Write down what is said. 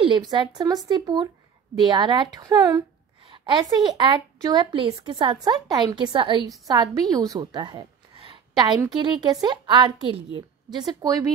Lives at Samastipur, they are at home. ऐसे ही eight जो है प्लेस के साथ साथ टाइम के साथ भी यूज होता है। टाइम के लिए कैसे, आर के लिए, जैसे कोई भी